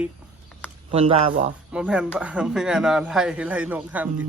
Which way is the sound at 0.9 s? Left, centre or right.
Centre.